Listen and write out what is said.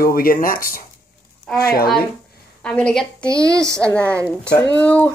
What we get next. All right, I'm going to get these, and then two.